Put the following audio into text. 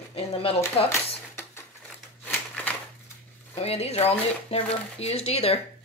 In the metal cups. Oh yeah, these are all new, never used either.